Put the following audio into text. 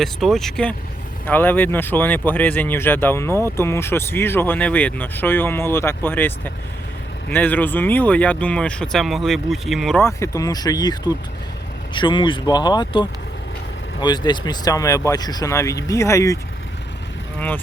Листочки, але видно, що вони погризені вже давно, тому що свіжого не видно. Що його могло так погризти, незрозуміло. Я думаю, що це могли бути і мурахи, тому що їх тут чомусь багато. Ось десь місцями я бачу, що навіть бігають. Ось.